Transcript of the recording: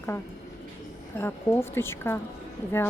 Кофточка.